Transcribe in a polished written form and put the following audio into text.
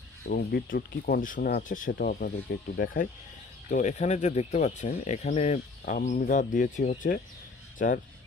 এবং বিটরুট কি কন্ডিশনে আছে সেটাও আপনাদেরকে একটু দেখাই। তো এখানে যে দেখতে পাচ্ছেন, এখানে আমরা দিয়েছি হচ্ছে 4।